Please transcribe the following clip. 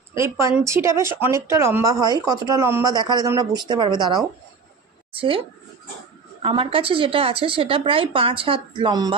এই পাঞ্ছিটা বেশ অনেকটা লম্বা হয়, কতটা লম্বা দেখালে তোমরা বুঝতে পারবে, দাঁড়াও। আমার কাছে যেটা আছে সেটা প্রায় 5 হাত লম্বা।